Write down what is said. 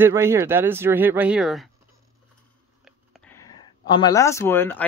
It right here. That is your hit right here. On my last one, I